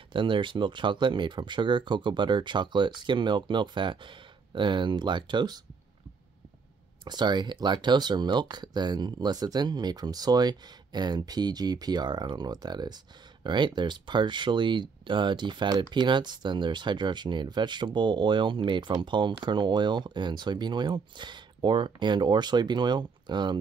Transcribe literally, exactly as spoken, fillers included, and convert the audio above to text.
Then there's milk chocolate made from sugar, cocoa butter, chocolate, skim milk, milk fat, and lactose. Sorry, lactose or milk. Then lecithin made from soy, and P G P R. I don't know what that is. All right, there's partially uh, defatted peanuts. Then there's hydrogenated vegetable oil made from palm kernel oil and soybean oil, or and or soybean oil. Um,